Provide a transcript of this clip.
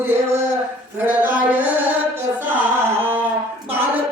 देव घडलाय कसा बाल.